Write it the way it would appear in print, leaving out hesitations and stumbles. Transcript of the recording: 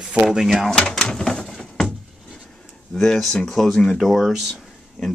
Folding out this and closing the doors and